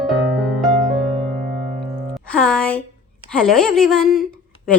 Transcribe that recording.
Hi, hello everyone.